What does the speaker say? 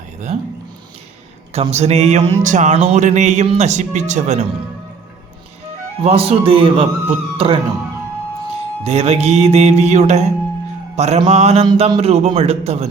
അതായത് കംസനെയും ചാണൂരനെയും നശിപ്പിച്ചവനും വസുദേവപുത്രനും ദേവകീദേവിയുടെ പരമാനന്ദം രൂപമെടുത്തവനും.